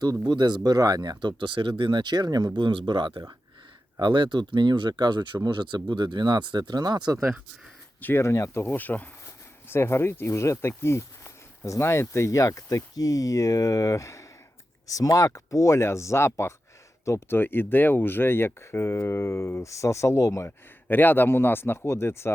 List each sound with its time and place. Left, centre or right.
0.3 s speech: right
1.4 s speech: right
2.6 s speech: right
8.0 s speech: left
20.8 s speech: left